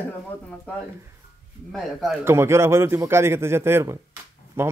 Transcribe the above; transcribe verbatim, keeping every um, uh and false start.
La moto en la calle. Media calle. ¿Cómo a qué hora fue el último cáliz que te echaste ayer, pues? Más o